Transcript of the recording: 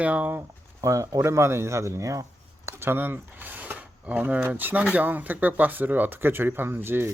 안녕하세요. 오랜만에 인사드리네요. 저는 오늘 친환경 택배 박스를 어떻게 조립하는지.